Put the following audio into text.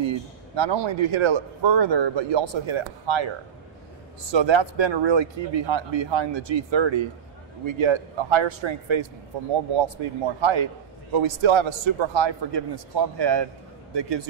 Not only do you hit it further, but you also hit it higher. So that's been a really key behind the G30. We get a higher strength face for more ball speed, more height, but we still have a super high forgiveness club head that gives